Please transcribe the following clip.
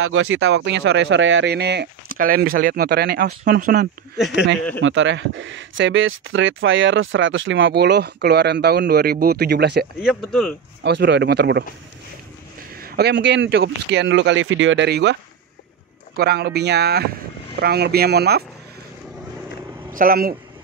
Gua sita waktunya sore-sore hari ini. Kalian bisa lihat motornya nih. Awas, sono sunan. Nih motornya CB Streetfire 150 keluaran tahun 2017 ya. Iya betul. Awas bro, ada motor bro. Oke, mungkin cukup sekian dulu kali video dari gua. Kurang lebihnya mohon maaf. Salam.